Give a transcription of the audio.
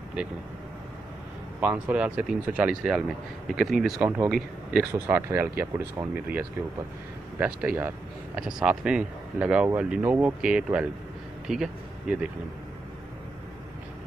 देख लें, 500 रियाल से 340 रियाल में ये कितनी डिस्काउंट होगी, 160 रियाल की आपको डिस्काउंट मिल रही है इसके ऊपर। बेस्ट है यार। अच्छा, साथ में लगा हुआ Lenovo K12, ठीक है, ये देख लें।